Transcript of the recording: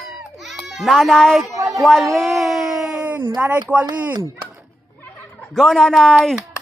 Nanay Kwaling! Nanay Kwaling! Go, Nanay!